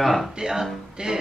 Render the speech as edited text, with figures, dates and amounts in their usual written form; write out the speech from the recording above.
言ってあって。